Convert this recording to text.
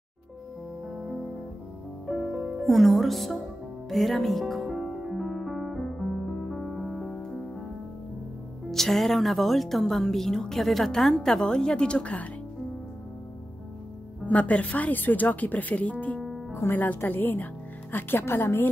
Un orso per amico. C'era una volta un bambino che aveva tanta voglia di giocare. Ma per fare i suoi giochi preferiti, come l'altalena, acchiappalamela.